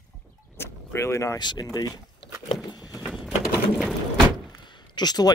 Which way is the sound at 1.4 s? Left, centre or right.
Left.